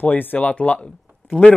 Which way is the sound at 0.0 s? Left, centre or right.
Left.